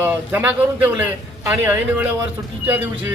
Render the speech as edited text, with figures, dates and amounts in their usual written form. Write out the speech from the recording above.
जमा करून ठेवले आणि ऐन वेळेवर सुट्टीच्या दिवशी.